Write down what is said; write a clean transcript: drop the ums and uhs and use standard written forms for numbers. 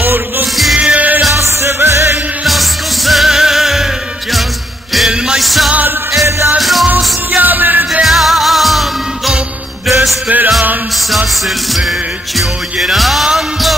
Por doquiera se ven las cosechas, el maizal, el arroz ya verdeando, de esperanzas el pecho llenando.